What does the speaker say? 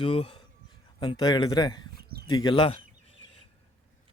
ಇದು ಅಂತ ಹೇಳಿದರೆ ಈಗೆಲ್ಲ.